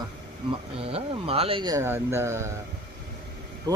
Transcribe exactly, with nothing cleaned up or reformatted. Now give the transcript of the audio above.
மாலை இந்த.